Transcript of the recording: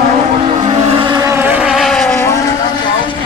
(no speech)